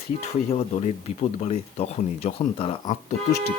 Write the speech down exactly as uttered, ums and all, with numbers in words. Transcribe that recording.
Seat হয়ে যাওয়া দলের বিপদ বাড়ে তখনই, যখন তারা আত্মতুষ্টিতে।